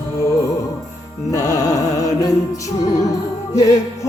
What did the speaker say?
나는 주의.